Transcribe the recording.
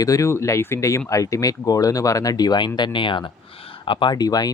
ഏതൊരു ലൈഫിന്റെയും ultimate goal എന്ന് പറയുന്ന ഡിവൈൻ തന്നെയാണ്. അപ്പോൾ ആ ഡിവൈൻ.